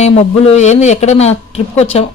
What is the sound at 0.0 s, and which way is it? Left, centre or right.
A woman's voice, left.